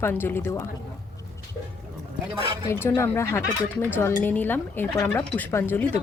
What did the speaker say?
পুষ্পাঞ্জলি দেওয়া। এর জন্য আমরা হাতে প্রথমে জল নিয়ে নিলাম, এরপর আমরা পুষ্পাঞ্জলি দেব।